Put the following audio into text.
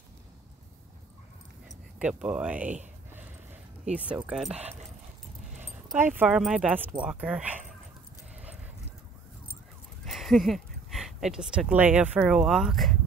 Good boy. He's so good. By far my best walker. I just took Leia for a walk.